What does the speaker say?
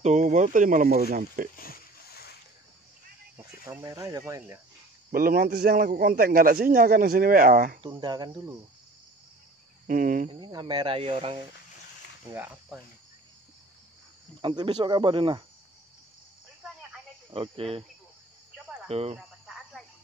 Tuh, baru tadi malam baru nyampe. Maksud kamera aja main ya? Belum, nanti siang aku kontak, nggak ada sinyal kan di sini WA. Tundakan dulu. Ini kamera ya orang nggak apa nih. Nanti besok kabarin lah. Oke. Tuh.